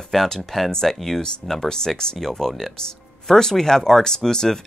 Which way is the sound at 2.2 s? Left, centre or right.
Centre.